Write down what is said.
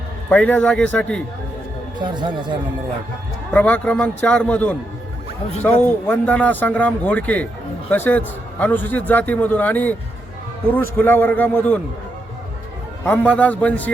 पहिल्या जागेसाठी 4 सांगा, 4 नंबर वार्ड. प्रभाग क्रमांक 4मधून सौ वंदना संग्राम घोडके, तसेच अनुसूचित जातीमधून आणि पुरुष खुला वर्गामधून अंबादास बनशी.